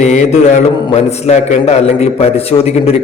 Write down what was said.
ഏതൊരാളും മനസ്സിലാക്കേണ്ട അല്ലെങ്കിൽ പരിശോധിക്കേണ്ട ഒരു